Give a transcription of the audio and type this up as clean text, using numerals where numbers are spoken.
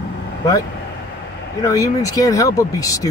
But, you know, humans can't help but be stupid.